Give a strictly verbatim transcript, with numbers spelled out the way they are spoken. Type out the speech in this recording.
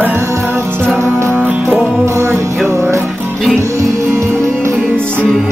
Laptop or your P C.